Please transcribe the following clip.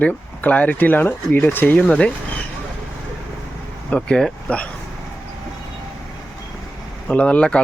ക്ലാരിറ്റിയിലാണ് video ചെയ്യുന്നത്. Okay, നല്ല നല്ല.